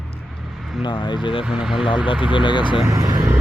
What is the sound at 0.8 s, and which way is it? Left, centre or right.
Speech, left.